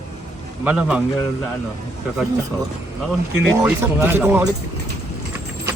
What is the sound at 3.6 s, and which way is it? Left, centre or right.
Speech, centre.